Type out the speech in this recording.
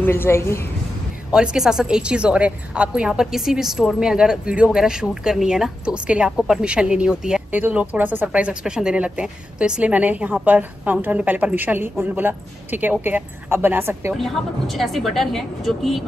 मिल जाएगी। और इसके साथ साथ एक चीज़ और है, आपको यहाँ पर किसी भी स्टोर में अगर वीडियो वगैरह शूट करनी है ना तो उसके लिए आपको परमिशन लेनी होती है, नहीं तो लोग थोड़ा सा सरप्राइज एक्सप्रेशन देने लगते हैं। तो इसलिए मैंने यहाँ पर काउंटर में पहले परमिशन ली, उन्होंने बोला ठीक है ओके है, आप बना सकते हो। यहाँ पर कुछ ऐसे बटन हैं जो कि